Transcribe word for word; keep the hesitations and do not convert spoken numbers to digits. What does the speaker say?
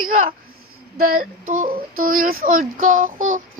Nga. Dahil two, two years old ka ako.